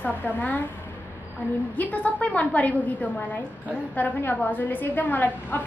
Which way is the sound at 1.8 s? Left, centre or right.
Left.